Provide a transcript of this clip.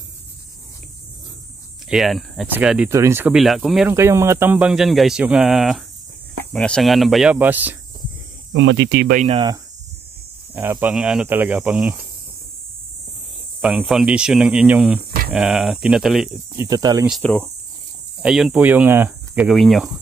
Ayan, at saka dito rin sa kabila, kung meron kayong mga tambang dyan guys, yung mga sanga ng bayabas, yung matitibay na pang ano talaga, pang foundation ng inyong itataling straw, ayun po yung gagawin nyo.